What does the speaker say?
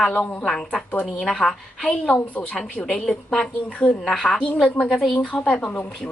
ลงหลังจากตัวนี้นะคะ ให้ลงสู่ชั้นผิวได้ลึกมากยิ่งขึ้นนะคะ ยิ่งลึกมันก็จะยิ่งเข้าไปบำรุงผิว